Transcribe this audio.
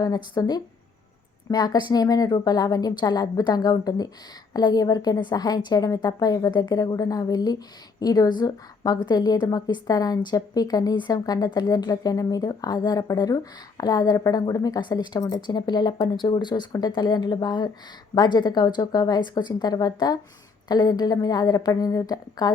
నచ్చుతుంది. మీ ఆకర్షణీయమైన రూపలావణ్యం చాలా అద్భుతంగా ఉంటుంది. అలాగే ఎవరికైనా సహాయం చేయడమే తప్ప ఎవరి దగ్గర కూడా నా వెళ్ళి ఈరోజు మాకు తెలియదు మాకు ఇస్తారా అని చెప్పి కనీసం కన్న తల్లిదండ్రులకైనా మీరు ఆధారపడరు. అలా ఆధారపడడం కూడా మీకు అసలు ఇష్టం ఉండదు. చిన్నపిల్లలప్పటి నుంచి కూడా చూసుకుంటే తల్లిదండ్రుల బాధ్యత కావచ్చు, ఒక వయసుకు వచ్చిన తర్వాత తల్లిదండ్రుల మీద ఆధారపడిన కాదు.